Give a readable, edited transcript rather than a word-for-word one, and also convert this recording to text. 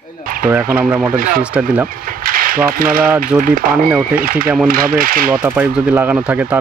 তো এখন আমরা মোটরের সুইচটা দিলাম। তো আপনারা যদি পানি না ওঠে ঠিক এমনভাবে একটু লতা পাইপ যদি লাগানো থাকে তার।